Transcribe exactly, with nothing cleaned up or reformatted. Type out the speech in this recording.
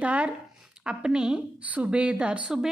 Apne Subedar. சுபே.